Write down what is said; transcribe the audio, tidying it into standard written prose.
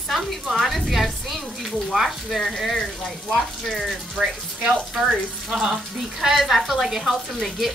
Some people, honestly, I've seen people wash their hair, like wash their scalp first, because I feel like it helps them to get